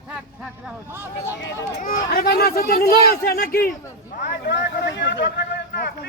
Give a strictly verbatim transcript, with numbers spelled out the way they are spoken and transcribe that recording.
আরে ভাই, মাছ তো নুন আছে নাকি?